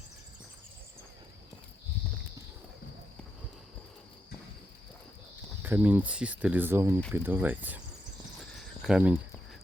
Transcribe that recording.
Камінці стилізовані під овець. Камінь.